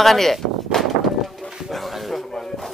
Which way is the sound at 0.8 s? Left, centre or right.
Centre.